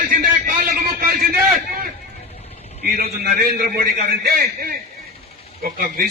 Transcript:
కాళ్లకు మొక్కాల్సిందే. ఈ రోజు నరేంద్ర మోడీ గారంటే ఒక.